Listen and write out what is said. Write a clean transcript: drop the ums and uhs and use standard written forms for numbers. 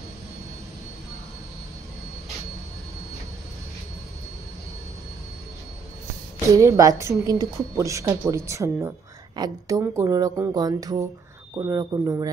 ট্রেনের বাথরুম কিন্তু খুব পরিষ্কার পরিচ্ছন্ন, একদম কোনো রকম গন্ধ, কোনো রকম নোংরা।